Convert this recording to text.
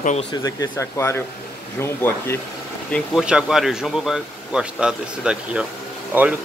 Pra vocês aqui esse aquário jumbo aqui. Quem curte aquário jumbo vai gostar desse daqui, ó. Olha o